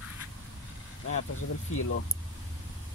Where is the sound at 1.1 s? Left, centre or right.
Left.